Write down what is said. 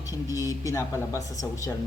Hindi pinapalabas sa social